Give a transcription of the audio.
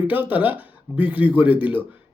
তারা বিক্রি করে দিল।